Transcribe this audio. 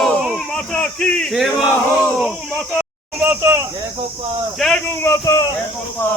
गौ माता की सेवा हो। गौ माता माता जय गोपाल, जय गौ माता। जय गोपाल।